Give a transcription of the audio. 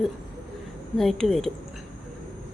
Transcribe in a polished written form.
ഇതായിട്ട് വരും.